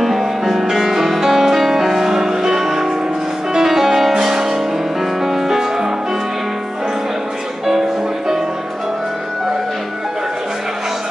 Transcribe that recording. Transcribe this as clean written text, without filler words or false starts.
(no speech)